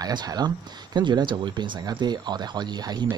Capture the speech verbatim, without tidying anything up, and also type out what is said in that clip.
一齊啦，跟住咧就會變成一啲我哋可以喺顯微